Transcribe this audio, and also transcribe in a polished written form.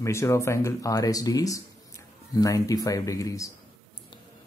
Measure of angle RSD is 95 degrees.